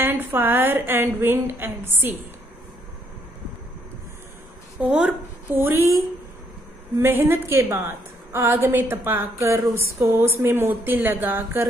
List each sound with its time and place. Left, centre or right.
0.0 s a woman's voice: right
4.9 s a woman's voice: centre
5.6 s a woman's voice: right
7.0 s a woman's voice: right